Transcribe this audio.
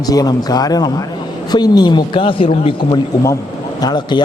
ചെയ്യണം. കാരണം ഫൈനി മുക്കാസിറും ബിക്കുമുൽ ഉമം, നാളെ.